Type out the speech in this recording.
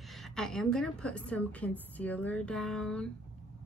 I am gonna put some concealer down.